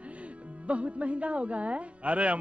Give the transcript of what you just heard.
बहुत महंगा होगा है। अरे।